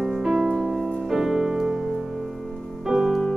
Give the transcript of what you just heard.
(no speech)